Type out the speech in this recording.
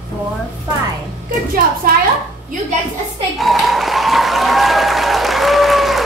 4, 5. Good job, Saya. You get a sticker.